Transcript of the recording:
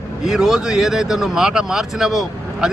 ఈ రోజు ఏదైతే నువ్వు మాట మార్చినావో అది.